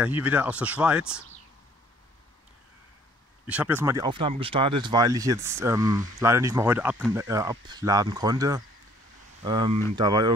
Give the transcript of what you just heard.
Ja, hier wieder aus der Schweiz. Ich habe jetzt mal die Aufnahme gestartet, weil ich jetzt leider nicht mehr heute abladen konnte. Da war